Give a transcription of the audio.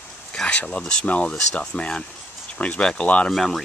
Gosh, I love the smell of this stuff, man. This brings back a lot of memories.